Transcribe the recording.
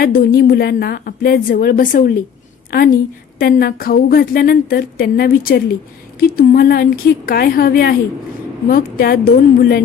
दोन्ही मुलांना आपल्या जवळ बसवले आणि त्यांना खाऊ घातल्यानंतर त्यांना विचारले की तुम्हाला आणखी काय हवे आहे? मग त्या दोन मुलांनी.